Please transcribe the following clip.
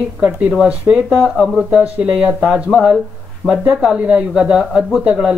ಕಟ್ಟಿರುವ ಶ್ವೇತ ಅಮೃತ ಶಿಲೆಯ ತಾಜ್ ಮಹಲ್ ಮಧ್ಯಕಾಲೀನ ಯುಗದ ಅದ್ಭುತಗಳಲ್ಲಿ.